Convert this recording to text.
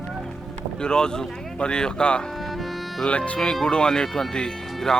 ఈరోజు మరి యొక్క లక్ష్మీగూడెం అనేటువంటి గ్రామం.